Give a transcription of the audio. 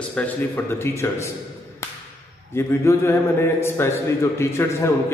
Specially for the teachers. ये video जो है मैंने स्पेशली जो टीचर्स हैं उनके।